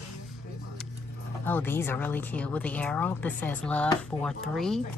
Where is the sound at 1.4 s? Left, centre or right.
Centre.